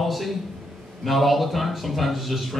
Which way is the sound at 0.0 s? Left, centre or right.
Centre.